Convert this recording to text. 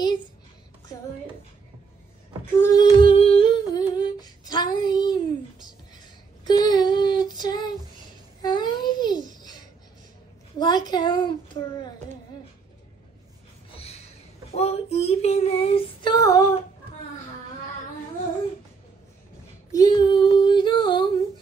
Good, good times, good times, like a bird, or even a star. You know.